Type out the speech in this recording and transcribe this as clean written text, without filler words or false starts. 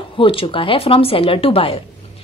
हो चुका है from seller to buyer.